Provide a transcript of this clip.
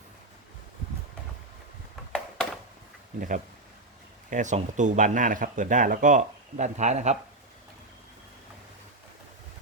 นี่นะครับ แค่2ประตูบานหน้านะครับ เปิดได้แล้วก็ด้านท้ายนะครับ